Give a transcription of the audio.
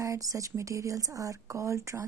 Such materials are called.